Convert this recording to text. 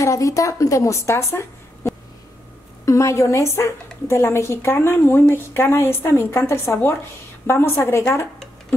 Cucharadita de mostaza, mayonesa de la mexicana, muy mexicana esta, me encanta el sabor. Vamos a agregar